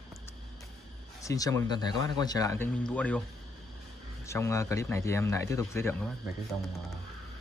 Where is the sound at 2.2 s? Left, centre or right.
Centre.